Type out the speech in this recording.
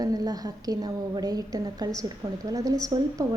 ಅದನ್ನೆಲ್ಲ ಹಾಕಿ ನಾವು ವಡೆ ಹಿಟ್ಟನ್ನು ಕಲಸಿಟ್ಕೊಂಡಿದ್ವಲ್ಲ, ಅದರಲ್ಲಿ ಸ್ವಲ್ಪ.